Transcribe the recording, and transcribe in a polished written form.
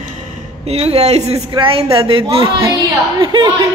You guys is crying that they did. Why? Why?